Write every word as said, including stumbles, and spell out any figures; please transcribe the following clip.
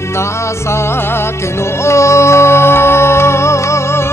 情けの。